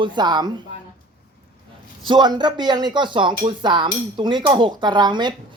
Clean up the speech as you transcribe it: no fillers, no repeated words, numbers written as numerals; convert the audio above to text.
3 ส่วนระเบียงนี่ก็2คูณ3ตรงนี้ก็ 6 ตารางเมตร